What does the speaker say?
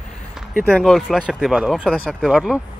Y tengo el flash activado. Vamos a desactivarlo.